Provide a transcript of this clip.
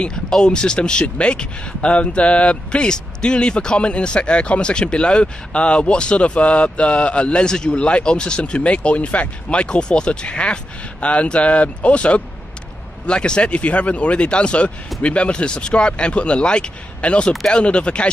OM System should make. And please do leave a comment in the comment section below what sort of lenses you would like OM System to make, or in fact Micro Four Thirds to have. And also, like I said, if you haven't already done so, remember to subscribe and put on a like, and also bell notification.